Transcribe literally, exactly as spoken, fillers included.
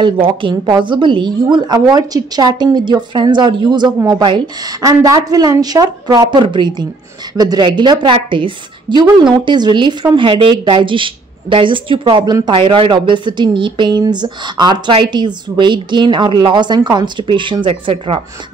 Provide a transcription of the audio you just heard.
Walking, possibly you will avoid chit-chatting with your friends or use of mobile, and that will ensure proper breathing. With regular practice, you will notice relief from headache, digest, digestive problem, thyroid, obesity, knee pains, arthritis, weight gain or loss, and constipations, et cetera.